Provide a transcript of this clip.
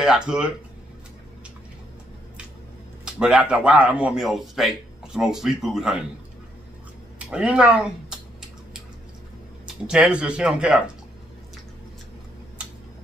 I could. But after a while, I want me old steak, some old seafood, honey. You know, Candace says she don't care.